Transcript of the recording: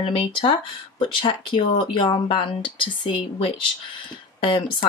But check your yarn band to see which